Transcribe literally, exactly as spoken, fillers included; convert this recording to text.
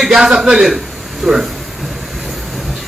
Gas supply లేదు చూడండి.